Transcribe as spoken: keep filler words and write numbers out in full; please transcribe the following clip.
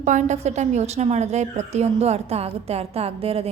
Point of the time ಯೋಚನೆ ಮಾಡಿದ್ರೆ ಪ್ರತಿಯೊಂದು ಅರ್ಥ ಆಗುತ್ತೆ, ಅರ್ಥ ಆಗದೆ ಇರೋದು.